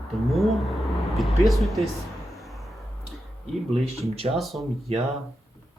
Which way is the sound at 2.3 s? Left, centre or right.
Centre.